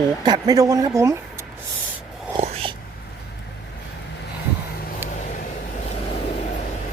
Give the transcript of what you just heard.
กัดไม่โดนครับผม